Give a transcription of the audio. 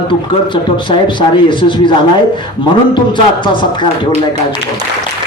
तुपकर, चटप साहेब सारे यशस्वी झाला आहेत, म्हणून तुमचा आजचा सत्कार ठेवलाय. काळजी करू.